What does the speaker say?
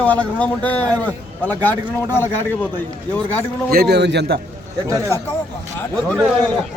వాళ్ళకి రుణం ఉంటే వాళ్ళ ఘాటికి రుణం ఉంటే వాళ్ళ ఘాటికి పోతాయి. ఎవరు ఘాటికి రుణం ఉంటే ఎంత?